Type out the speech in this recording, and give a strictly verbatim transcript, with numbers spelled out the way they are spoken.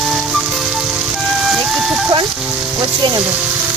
দিয়ে কিছুক্ষণ কষিয়ে নেব।